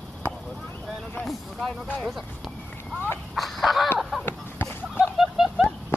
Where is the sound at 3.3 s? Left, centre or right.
Centre.